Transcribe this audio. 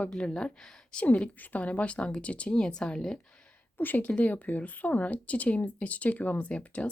Yapabilirler. Şimdilik 3 tane başlangıç için yeterli. Bu şekilde yapıyoruz. Sonra çiçek yuvamızı yapacağız.